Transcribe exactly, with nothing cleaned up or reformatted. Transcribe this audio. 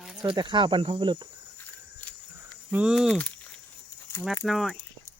โซแต่ข้าวบรรพบุรุษ นี่ นัดน้อย